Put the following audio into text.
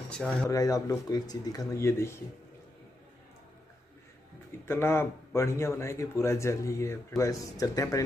चाय। और गाइस आप लोग को एक चीज़ दिखाना, ये देखिए इतना बढ़िया बनाया कि पूरा जल ही गया। गाइस चलते हैं पहले।